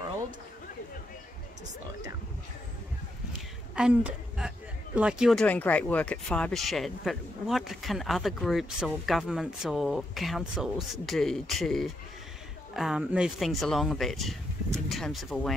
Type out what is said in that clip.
World to slow it down. And like you're doing great work at Fibershed, but what can other groups or governments or councils do to move things along a bit in terms of awareness?